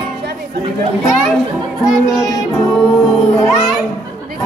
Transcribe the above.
Für die Blumen.